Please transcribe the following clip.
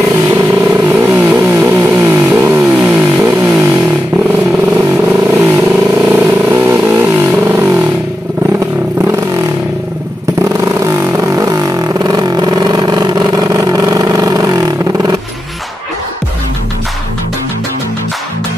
(no speech)